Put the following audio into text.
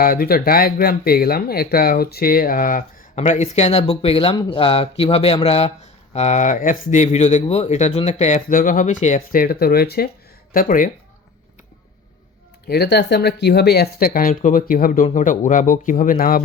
দুইটা ডায়াগ্রাম পেয়ে গেলাম। একটা হচ্ছে আমরা স্ক্যানার বুক পেয়ে গেলাম, কিভাবে আমরা অ্যাপস দিয়ে ভিডিও দেখব, এটার জন্য একটা অ্যাপস দরকার হবে, সেই অ্যাপসটা এটাতে রয়েছে। তারপরে এটাতে আছে আমরা কীভাবে অ্যাপসটা কানেক্ট করবো, কীভাবে ড্রোন ক্যামেরাটা উড়াবো, কীভাবে নামাবো।